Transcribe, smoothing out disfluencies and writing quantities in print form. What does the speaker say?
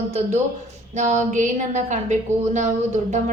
ಅಂಥದ್ದು ಗೇಯ್ನನ್ನು ಕಾಣಬೇಕು ನಾವು ದೊಡ್ಡ.